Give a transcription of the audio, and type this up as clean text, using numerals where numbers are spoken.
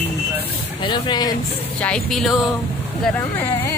Hello friends, चाय P low, गरम है।